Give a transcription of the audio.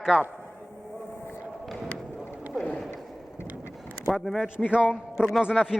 Cup. Ładny mecz. Michał, prognozy na finał.